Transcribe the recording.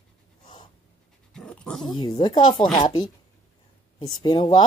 You look awful happy. It's been a while.